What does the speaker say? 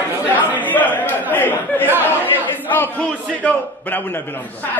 Hey, it's all cool shit though, but I wouldn't have been on the ground.